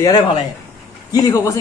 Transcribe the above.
ইয়াৰে ভাল আহে। কি লিখো কচোন?